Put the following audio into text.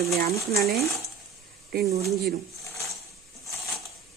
இப்படி அமுக்குனாலே அப்படியே நொறுங்கிடும்.